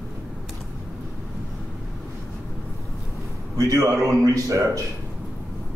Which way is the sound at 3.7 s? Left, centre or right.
Right.